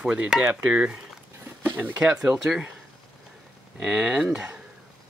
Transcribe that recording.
For the adapter and the cat filter. And